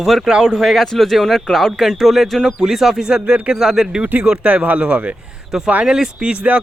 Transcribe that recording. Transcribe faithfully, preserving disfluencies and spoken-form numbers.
Over crowd হয়ে গেছিলো যে ওনার ক্রাউড কন্ট্রোলের জন্য পুলিশ অফিসারদেরকে তাদের ডিউটি করতে হয় ভালোভাবে। তো ফাইনালি স্পিচ দেওয়া।